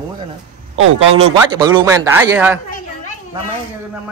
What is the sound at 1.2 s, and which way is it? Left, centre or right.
Speech, centre.